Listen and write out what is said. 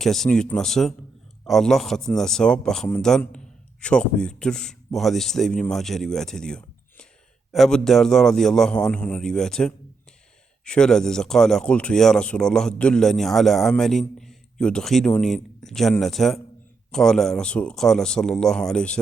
Kesini yutması Allah katında sevap bakımından çok büyüktür. Bu hadisi de İbn-i Mace rivayet ediyor. Ebu Derda radıyallahu anh'un rivayeti şöyle dedi. Kâle kultu ya Resulallah dulleni ala amelin yudkhiluni cennete. Kâle sallallahu aleyhi ve sellem.